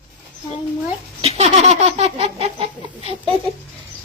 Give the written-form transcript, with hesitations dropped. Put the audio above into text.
ใส่หมด.